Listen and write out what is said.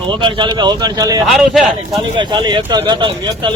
39, 39. સારું છે. 40, 40, 41, 42, 41.